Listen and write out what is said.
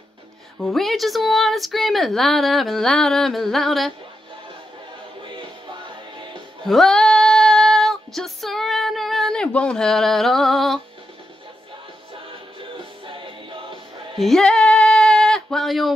We just want to scream it louder and louder and louder. Oh, just surrender and it won't hurt at all. Yeah, while you're